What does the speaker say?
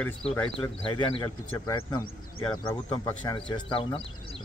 రైతులకు ధైర్యాన్ని కల్పించే ప్రయత్నం ఇలా ప్రభుత్వం పక్షాన చేస్తూ ఉన్నాం.